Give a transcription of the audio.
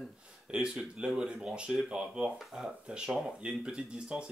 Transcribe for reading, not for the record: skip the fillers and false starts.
Et là où elle est branchée par rapport à ta chambre, il y a une petite distance.